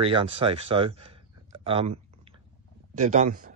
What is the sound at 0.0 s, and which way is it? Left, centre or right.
Speech, centre.